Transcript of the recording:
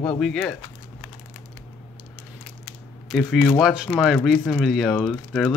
What we get. If you watched my recent videos, they're a